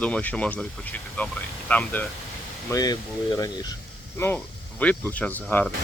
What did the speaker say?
Думаю, що можна відпочити добре і там, де ми були раніше. Ну, вид тут зараз гарний.